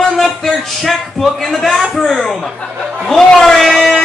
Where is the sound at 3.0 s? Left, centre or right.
Centre.